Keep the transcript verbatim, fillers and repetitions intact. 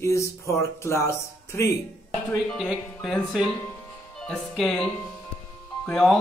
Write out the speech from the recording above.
Is for class three. First we take pencil, scale, crayon.